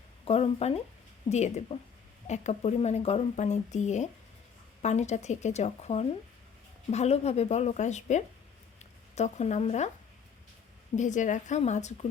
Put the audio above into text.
গরম পানি দিয়ে দেব। 1 কাপ পরিমাণে গরম পানি দিয়ে পানিটা থেকে যখন ভালোভাবে বলক আসবে তখন আমরা ভেজে রাখা মাছগুলো।